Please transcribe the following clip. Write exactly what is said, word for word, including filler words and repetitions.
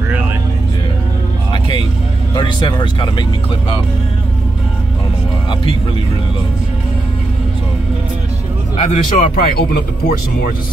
Really? Yeah. I can't. thirty-seven hertz kind of make me clip out. I don't know why. I peak really, really low. So after the show, I probably open up the port some more just.